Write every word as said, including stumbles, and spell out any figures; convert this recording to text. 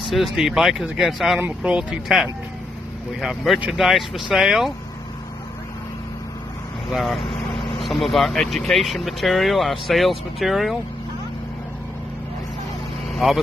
This is the Bikers Against Animal Cruelty tent. We have merchandise for sale. Our, some of our education material, our sales material. Obviously,